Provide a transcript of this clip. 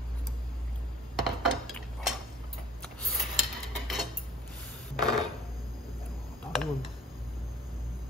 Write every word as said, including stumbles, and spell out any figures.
다 익었나?